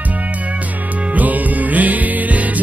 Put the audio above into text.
Roaring.